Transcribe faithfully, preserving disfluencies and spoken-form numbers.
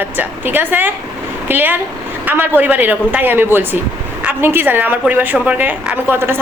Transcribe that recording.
বাচ্চা, ঠিক আছে? ক্লিয়ার? আমার পরিবার এরকম, তাই আমি বলছি। আপনি কি জানেন আমার পরিবার সম্পর্কে? আমি কতটা?